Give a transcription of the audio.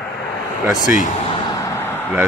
Let's see.